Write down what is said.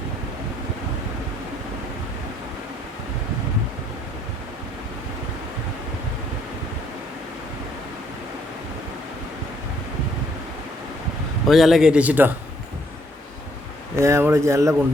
അപ്പോൾ നല്ല കയറ്റി വെച്ചിട്ടോ. നമ്മൾ നല്ല കൊണ്ട്.